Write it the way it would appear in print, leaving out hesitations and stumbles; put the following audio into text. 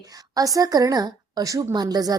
असं करणं अशुभ मानलं जातं.